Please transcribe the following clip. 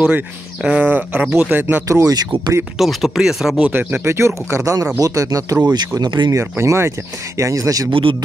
Который работает на троечку, при том, что пресс работает на пятерку, кардан работает на троечку, например, понимаете? И они, значит, будут.